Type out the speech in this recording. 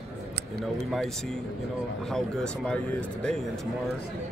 You know, we might see, you know, how good somebody is today and tomorrow.